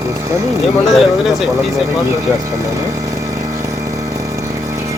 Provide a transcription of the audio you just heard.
చేసుకొని పొలం మీద యూజ్ చేస్తున్నాను.